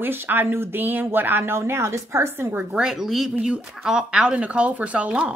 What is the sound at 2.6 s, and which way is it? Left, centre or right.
Speech, right.